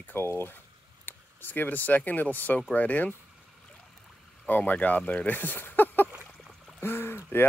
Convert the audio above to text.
Cold. Just give it a second, it'll soak right in. Oh my God, there it is. Yeah.